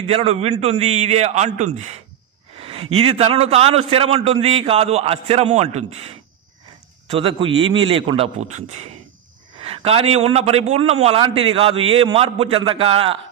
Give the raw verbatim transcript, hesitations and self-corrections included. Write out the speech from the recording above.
జనుడు వింటుంది, ఇదే అంటుంది. ఇది తనను తాను స్థిరమంటుంది, కాదు అస్థిరము అంటుంది. తుదకు ఏమీ లేకుండా పోతుంది. కానీ ఉన్న పరిపూర్ణము అలాంటిది కాదు. ఏ మార్పు చెందక.